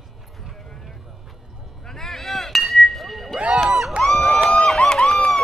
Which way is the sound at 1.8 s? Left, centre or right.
Centre.